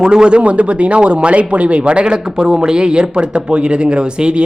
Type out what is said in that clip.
முழுவதும் வந்து பார்த்தீங்கன்னா ஒரு மழைப்பொழிவை வடகிழக்கு பருவமழையை ஏற்படுத்த போகிறதுங்கிற ஒரு செய்தியை.